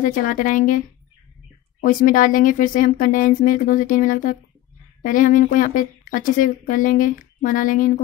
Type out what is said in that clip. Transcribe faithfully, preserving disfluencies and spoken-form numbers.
से चलाते रहेंगे और इसमें डाल देंगे फिर से हम कंडेंस मिल्क दो से तीन मिनट तक। पहले हम इनको यहाँ पे अच्छे से कर लेंगे, बना लेंगे इनको।